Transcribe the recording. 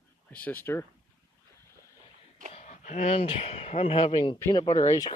My sister. And I'm having peanut butter ice cream.